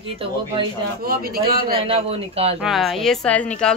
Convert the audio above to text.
तो वो भाई वो भी निकाल रहे हैं ना, वो निकाल। हाँ, ये साइज निकाल।